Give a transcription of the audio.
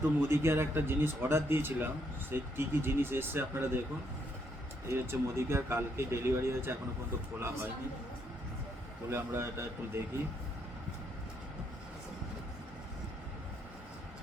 তো মোদিকেয়ার একটা জিনিস অর্ডার দিয়েছিলাম, সে কী কী জিনিস এসছে আপনারা দেখুন। এই হচ্ছে মোদিকেয়ার, কালকে ডেলিভারি হয়েছে, এখনও পর্যন্ত খোলা হয়নি। খুলে আমরা এটা একটু দেখি।